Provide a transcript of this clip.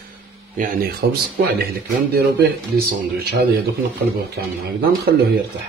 يعني خبز وعليه الكلام، نديرو به les sandwichs. هذه دوك نقلبوه كامل هكذا نخلوه يرتاح.